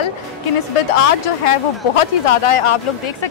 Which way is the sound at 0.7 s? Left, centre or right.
Left.